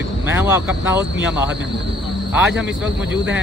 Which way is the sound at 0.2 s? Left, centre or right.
Centre.